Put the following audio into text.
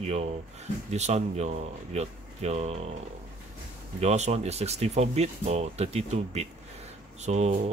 Your this one, yours one is 64-bit or 32-bit. So.